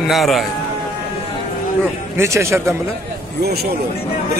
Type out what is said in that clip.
Naray. Necha yashardan bular? Yosh olur.